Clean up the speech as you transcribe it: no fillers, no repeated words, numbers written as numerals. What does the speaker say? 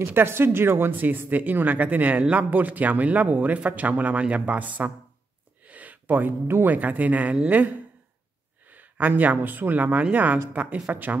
Il terzo giro consiste in una catenella, voltiamo il lavoro e facciamo la maglia bassa, poi 2 catenelle, andiamo sulla maglia alta e facciamo